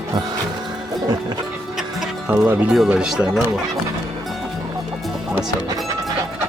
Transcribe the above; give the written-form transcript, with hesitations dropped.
Allah biliyorlar işlerini ama. Maşallah.